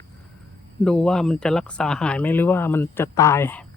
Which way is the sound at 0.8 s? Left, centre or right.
Centre.